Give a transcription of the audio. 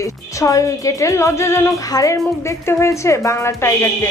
6 উইকেটের লজ্জাজনক হারের মুখ দেখতে হয়েছে বাংলার টাইগারদের।